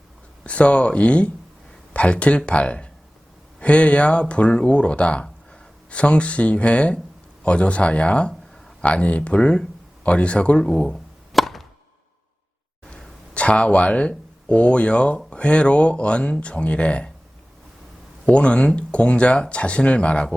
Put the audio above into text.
써이 밝힐 발, 회야 불우로다. 성씨회 어조사야 아니 불 어리석을 우. 자왈 오여 회로 언 종일에. 오는 공자 자신을 말하고.